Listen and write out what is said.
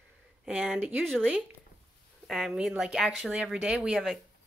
And usually, I mean, like actually every day, we have a